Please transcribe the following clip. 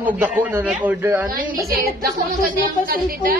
Dako na nag-order ani. Dako mo ganda ang kantidad.